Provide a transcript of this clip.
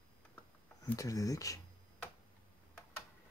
Enter dedik.